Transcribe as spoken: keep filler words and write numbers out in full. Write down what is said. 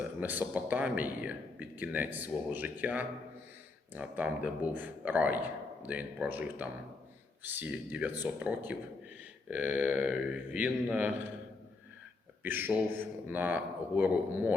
Месопотамії під кінець свого життя, там, де був рай, де він прожив там всі дев'ятсот років, він пішов на гору.